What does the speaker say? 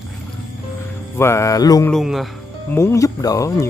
Và luôn luôn muốn giúp đỡ nhiều.